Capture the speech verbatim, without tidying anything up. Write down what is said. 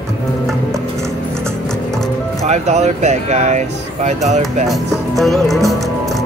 Five dollar bet, guys. Five dollar bet.